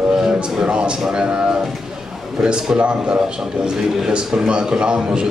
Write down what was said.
Espérance معناها presque كل عام تلعب Champions League، presque كل عام موجود.